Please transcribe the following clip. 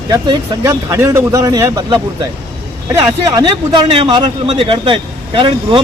त्याचं एक सगळ्यात घाणेरडं उदाहरण हे बदलापूरचं आहे. आणि असे अनेक उदाहरणे या महाराष्ट्रामध्ये घडत आहेत, कारण गृह.